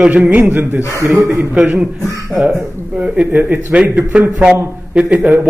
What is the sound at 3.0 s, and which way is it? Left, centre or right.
A man's voice, right.